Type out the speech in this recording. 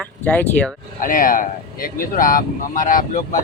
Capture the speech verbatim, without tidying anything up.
જાય છે હવે. અને એક મિત્રો, આ અમારા બ્લોકમાં.